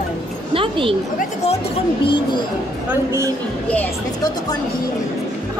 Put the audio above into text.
Nothing. We're going to go to Konbini. Konbini. Yes, let's go to Konbini.